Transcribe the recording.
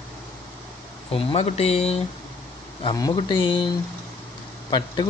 ഉമ്മക്കുട്ടി, Ammukutty, പട്ടുകുട്ടി.